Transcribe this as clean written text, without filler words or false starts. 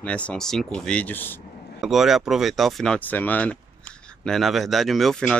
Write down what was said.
né? São 5 vídeos. Agora é aproveitar o final de semana, né? Na verdade, o meu final